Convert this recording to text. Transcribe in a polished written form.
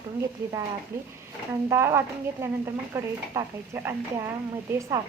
घेतली डाळ आपली. आणि डाळ वाटून घेतल्यानंतर मग कढईत टाकायची आणि त्यामध्ये साखर.